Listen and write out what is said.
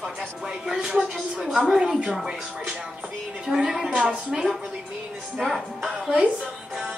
Where's my pencil? I'm already drunk. Do you want to do my brows for me? No. Please?